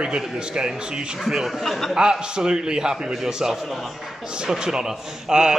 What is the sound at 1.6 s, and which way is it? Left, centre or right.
Speech, centre.